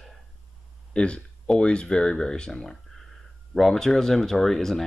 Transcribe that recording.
is always very, very similar. Raw materials inventory is an